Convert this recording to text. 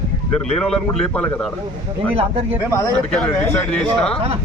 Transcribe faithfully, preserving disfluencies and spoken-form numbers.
ఇద్దరు లేని వాళ్ళని కూడా లేపాలి కదా ఆడ. అందుకే నేను డిసైడ్ చేసిన.